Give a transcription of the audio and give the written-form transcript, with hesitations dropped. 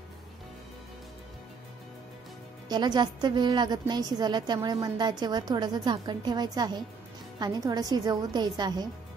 याला जास्त वेळ लागत नाही शिजायला, त्यामुळे मंद आचेवर थोडंसं झाकण ठेवायचं आहे आणि थोडं शिजवू द्यायचं आहे.